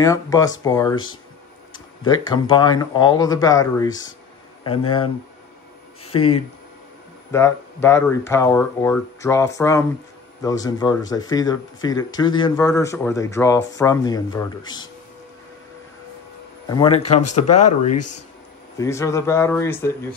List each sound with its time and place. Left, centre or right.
0.0 s speech: centre
2.0 s speech: centre
6.1 s speech: centre
16.6 s speech: centre
17.1 s speech: left
18.8 s speech: centre